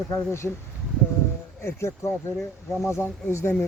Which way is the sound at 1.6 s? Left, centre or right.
Left.